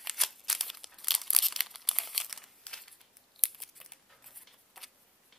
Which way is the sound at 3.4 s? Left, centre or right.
Centre.